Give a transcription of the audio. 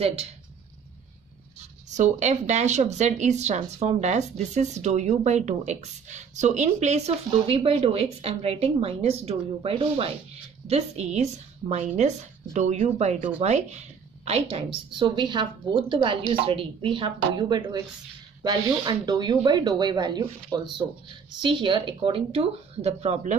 Z. So f dash of z is transformed as this is dou u by dou x. So in place of dou v by dou x, I am writing minus dou u by dou y. This is minus dou u by dou y I times. So we have both the values ready. We have dou u by dou x value and dou u by dou y value also. See here, according to the problem,